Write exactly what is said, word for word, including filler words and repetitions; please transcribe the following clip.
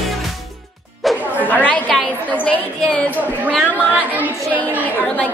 All right, guys, the wait is Grandma and Janie are like